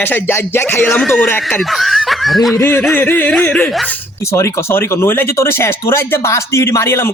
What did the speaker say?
যা যা খাই এলাম তো ওরা এক কারি। রে রে রে রে রে রে, তুই সরি ক, সরি ক, নইলে যে তোরে শেষ, তোরা যে বাস দিয়ে মারি এলাম।